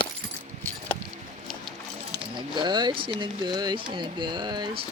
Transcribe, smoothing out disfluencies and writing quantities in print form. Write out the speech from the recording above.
Yan na guys, yan na guys, yan na guys.